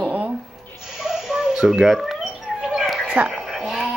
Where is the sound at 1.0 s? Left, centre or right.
Centre.